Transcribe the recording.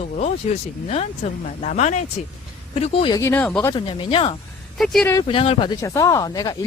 지을 수 있는 정말 나만의 집. 그리고 여기는 뭐가 좋냐면요. 택지를 분양을 받으셔서 내가